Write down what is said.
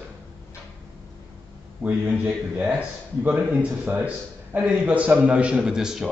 where you inject the gas, you've got an interface, and then you've got some notion of a discharge.